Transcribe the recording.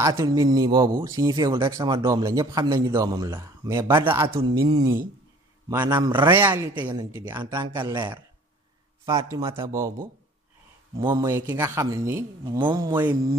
Atun minni boobu signifiewul rek sama doom la, ñëpp xam nañu doomam la, mais badaatun minni maanaam réalité yonent bi en tant que leer. Fatimata boobu moom mooy ki nga xam ni moom mooy.